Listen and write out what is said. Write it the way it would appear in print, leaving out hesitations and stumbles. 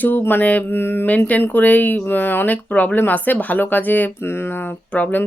মানে মেনটেন করেই অনেক প্রবলেম আসে, ভালো কাজে প্রবলেম।